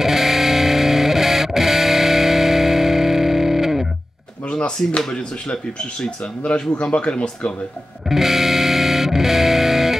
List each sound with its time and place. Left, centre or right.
0.0 s music: centre
4.5 s speech: left
8.1 s music: centre